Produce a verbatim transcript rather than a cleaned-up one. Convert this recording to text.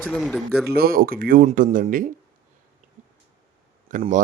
దగ్గరలో ఒక వ్యూ ఉంటుందండి. కానీ.